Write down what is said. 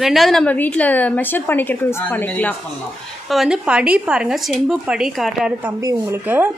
ரெண்டாவது நம்ம வீட்டில் மெஷர் பண்ணிக்கிறதுக்கு யூஸ் பண்ணிக்கலாம். இப்போ வந்து படி பாருங்கள், செம்பு படி காட்டுறாரு தம்பி உங்களுக்கு.